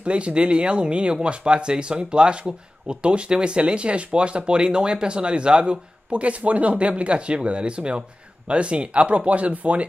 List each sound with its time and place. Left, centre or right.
0.0 s speech: right